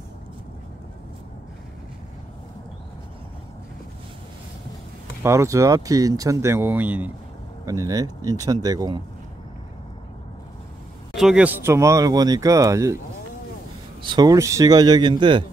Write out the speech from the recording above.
바로 저 앞이 인천대공원이네. 인천대공원. 쪽에서 조망을 보니까 서울시가 여기인데.